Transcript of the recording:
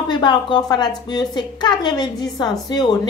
Pi ba ankò fanatik mwen yo se 90 09.